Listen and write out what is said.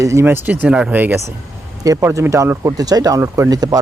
ইমেজটি generate হয়ে গেছে। এরপর যদি আমি ডাউনলোড করতে চাই, ডাউনলোড করে নিতে পারবো।